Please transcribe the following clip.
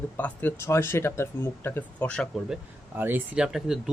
5 থেকে 6 শেড আপনার মুখটাকে ফর্সা করবে। আর এই সিরামটা কিন্তু